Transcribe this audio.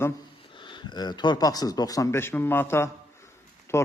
Torpaqsız 95 min manata.